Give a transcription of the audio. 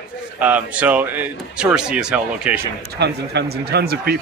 So touristy as hell location. Tons and tons and tons of people.